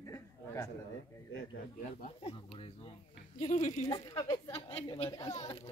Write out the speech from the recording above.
No, por eso. La cabeza me.